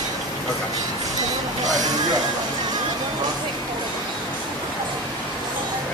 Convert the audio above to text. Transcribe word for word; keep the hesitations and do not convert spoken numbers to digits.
Okay. All right, here we go.